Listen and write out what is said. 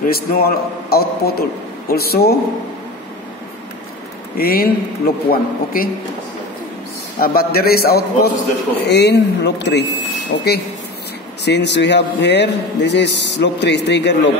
There is no output also in loop 1. Okay, but there is output in loop 3. Okay, since we have here, this is loop 3, trigger loop.